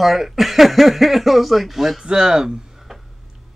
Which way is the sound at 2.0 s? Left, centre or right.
Centre.